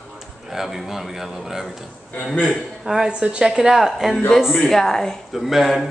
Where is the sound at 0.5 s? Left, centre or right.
Centre.